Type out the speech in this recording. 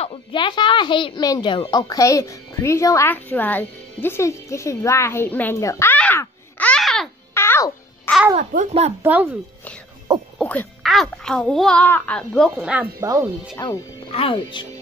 That's how I hate Mendo, okay? Please don't act right. This is why I hate Mendo. Ah! Ah! Ow! Ow! I broke my bone. Oh, okay. Ow! Ow! I broke my bones. Oh, ouch.